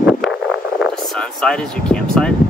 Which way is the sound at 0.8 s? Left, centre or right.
Centre.